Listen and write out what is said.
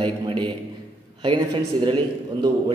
Like ಮಾಡಿ. ಹಾಗೆಯೇ friends, ಇದರಲ್ಲಿ ಒಂದು.